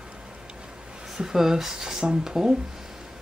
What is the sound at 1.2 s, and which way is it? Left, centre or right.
Speech, centre.